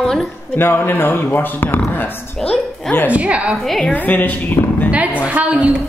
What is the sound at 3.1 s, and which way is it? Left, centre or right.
Speech, centre.